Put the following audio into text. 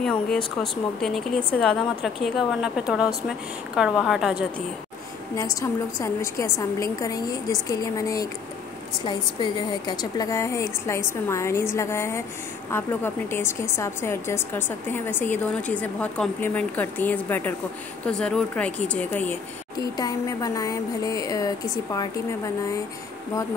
होंगे इसको स्मोक देने के लिए। इससे ज़्यादा मत रखिएगा वरना फिर थोड़ा उसमें कड़वाहट आ जाती है। नेक्स्ट हम लोग सैंडविच की असेंबलिंग करेंगे, जिसके लिए मैंने एक स्लाइस पे जो है केचप लगाया है, एक स्लाइस पे मायोनीज़ लगाया है। आप लोग अपने टेस्ट के हिसाब से एडजस्ट कर सकते हैं। वैसे ये दोनों चीज़ें बहुत कॉम्प्लीमेंट करती हैं इस बैटर को, तो ज़रूर ट्राई कीजिएगा। ये टी टाइम में बनाएं, भले किसी पार्टी में बनाएं, बहुत।